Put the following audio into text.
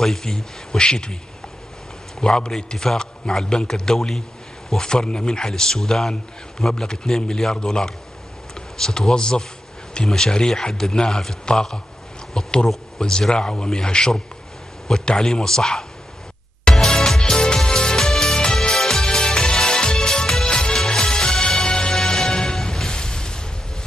الصيفي والشتوي. وعبر اتفاق مع البنك الدولي وفرنا منحة للسودان بمبلغ 2 مليار دولار ستوظف في مشاريع حددناها في الطاقة والطرق والزراعة ومياه الشرب والتعليم والصحة.